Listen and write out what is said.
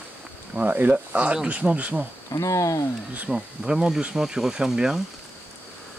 Voilà, et là, ah, doucement, doucement. Oh non. Doucement, vraiment doucement, tu refermes bien.